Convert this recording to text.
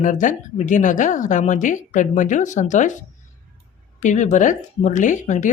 Janardhan, Vijayanaga, Ramanji, flood Manju, Santosh, PV Bharat, Murali, Venkatesh.